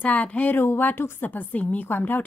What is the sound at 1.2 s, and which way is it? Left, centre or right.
A woman's voice, left.